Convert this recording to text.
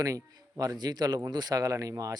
వారి జీవితాల్లో ముందుకు సాగాలని మా ఆశ.